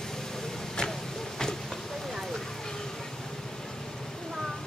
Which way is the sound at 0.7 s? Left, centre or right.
Centre.